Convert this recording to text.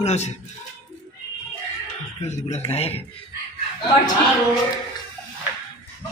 আছে।